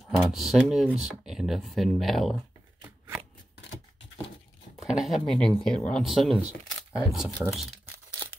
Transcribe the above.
Ron Simmons and a Finn Balor. Kind of happy to get Ron Simmons. Alright, it's the first.